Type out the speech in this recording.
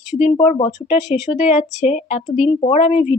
কিছুদিন পর বছরটা শেষ হতে যাচ্ছে, এতদিন পর আমি।